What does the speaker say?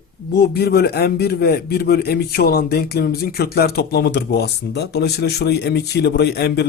Bu 1 bölü m1 ve 1 bölü m2 olan denklemimizin kökler toplamıdır bu aslında. Dolayısıyla şurayı m2 ile burayı m1